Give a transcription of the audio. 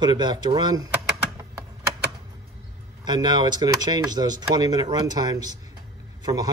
Put it back to run. And now it's going to change those 20-minute run times from